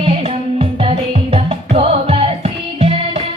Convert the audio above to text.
തഥൈവ ഗോപശ്രീജന.